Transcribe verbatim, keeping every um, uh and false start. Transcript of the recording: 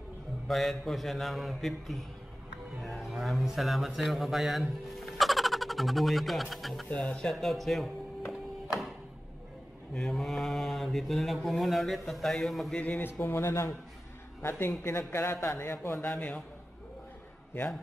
Bayad po siya ng fifty. Kaya maraming salamat sa iyo, kabayan. Mabuhay ka at uh, shout out sa iyo. Kaya mga dito na lang po muna ulit at tayo maglilinis po muna ng ating pinagkalatan. Ayan po, ang dami oh. Yan.